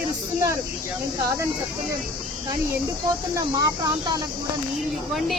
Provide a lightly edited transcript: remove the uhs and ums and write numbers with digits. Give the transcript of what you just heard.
ఇస్తున్నారు, మేము కాదని చెప్తలేము. కానీ ఎండిపోతున్న మా ప్రాంతాలకు కూడా నీళ్ళు ఇవ్వండి.